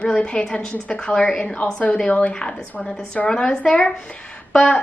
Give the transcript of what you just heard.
Really pay attention to the color, and also they only had this one at the store when I was there. But